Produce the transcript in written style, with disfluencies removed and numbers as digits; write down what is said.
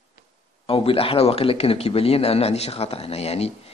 أو بالأحرى وقيلا كان كيبان لي أنا عندي شي خطأ هنا، يعني.